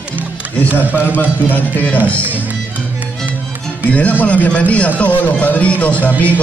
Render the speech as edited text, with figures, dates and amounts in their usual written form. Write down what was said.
Esas palmas turanteras. Y le damos la bienvenida a todos los padrinos, amigos.